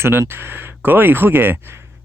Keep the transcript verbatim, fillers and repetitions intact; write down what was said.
수는 거의 흙에.